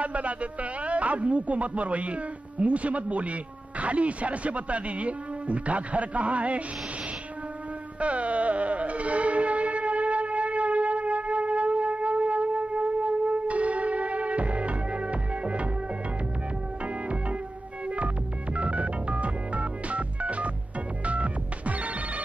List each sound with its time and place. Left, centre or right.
0.0 s speech: right
8.0 s music: right
16.8 s music: right
21.0 s telephone bell ringing: right